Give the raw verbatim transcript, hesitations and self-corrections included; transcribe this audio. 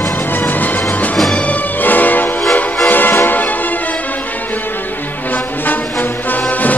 (no speech)